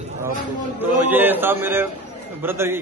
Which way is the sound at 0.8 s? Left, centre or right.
Centre.